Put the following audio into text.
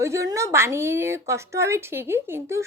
ওই জন্য বানিয়ে কষ্ট হবে ঠিকই, কিন্তু।